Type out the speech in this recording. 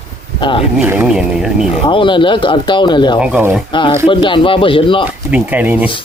มีอย่าง มีอย่างนี้ มีเลย เอานั่นแหละ อันเก่านั่นแหละ ของเก่าเลย เพิ่นย่านว่าบ่เห็นเนาะ วิ่งไกลเลยนี่